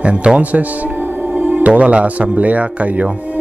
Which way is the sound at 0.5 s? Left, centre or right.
Right.